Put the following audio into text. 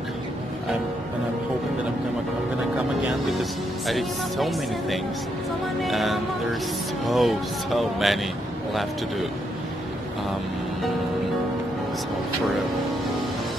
And I'm hoping that I'm gonna come again because I did so many things and there's so many left to do. So for